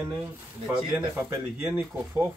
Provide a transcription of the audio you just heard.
Viene papel higiénico, fósforo.